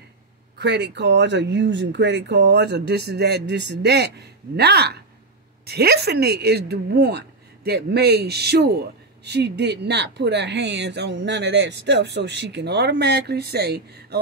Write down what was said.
Credit cards or using credit cards or this and that, this and that. Nah, Tiffany is the one that made sure she did not put her hands on none of that stuff so she can automatically say, oh,